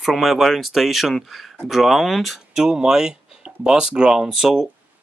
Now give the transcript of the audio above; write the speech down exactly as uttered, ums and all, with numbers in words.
From my wiring station ground to my bus ground. So.